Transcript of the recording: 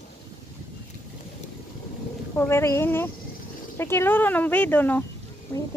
Poverini, perché loro non vedono. Vedi?